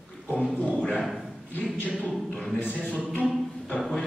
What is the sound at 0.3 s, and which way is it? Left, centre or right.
Speech, left.